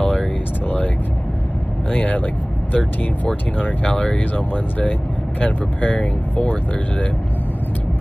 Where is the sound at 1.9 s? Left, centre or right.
Left.